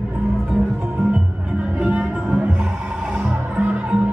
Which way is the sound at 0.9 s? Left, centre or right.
Centre.